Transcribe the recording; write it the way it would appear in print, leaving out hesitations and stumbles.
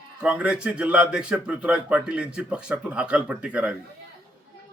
काँग्रेसचे जिल्हाध्यक्ष पृथ्वीराज पाटील यांची पक्षातून हकालपट्टी करावी.